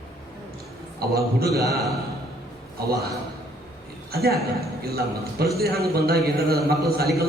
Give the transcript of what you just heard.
ಅವಾಗ ಹುಡುಗ ಅವ ಅದೇ ಆಗ ಇಲ್ಲ, ಮತ್ತು ಪರಿಸ್ಥಿತಿ ಹಂಗೆ ಬಂದಾಗ ಏನಾರ ಮಕ್ಕಳು ಸಾಲಿ.